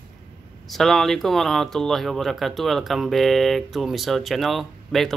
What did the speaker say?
Assalamualaikum warahmatullahi wabarakatuh. Welcome back to Misal Channel. Baik.